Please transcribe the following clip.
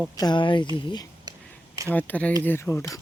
ಹೋಗ್ತಾ ಇದ್ದೀವಿ. ಯಾವ ಥರ ಇದೆ ರೋಡು.